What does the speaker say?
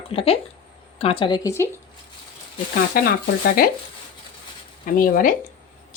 নারকোলটাকে কাঁচা রেখেছি। এই কাঁচা নারকোলটাকে আমি এবারে